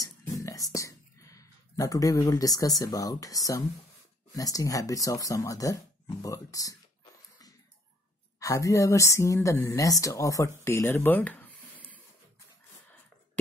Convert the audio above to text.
Nest. Now today we will discuss about some nesting habits of some other birds. Have you ever seen the nest of a tailor bird?